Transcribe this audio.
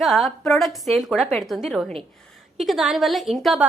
Product sale కూడా పెడుతుంది రోహిణి. ఇక దానివల్ల ఇంకా బాగా.